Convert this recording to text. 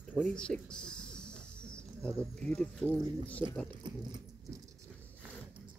26. Have a beautiful sabbatical.